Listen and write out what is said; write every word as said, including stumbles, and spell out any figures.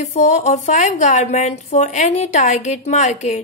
Four or five garments for any target market.